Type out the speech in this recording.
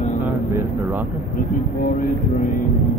Wer ist eine Rocket? Looking for a train.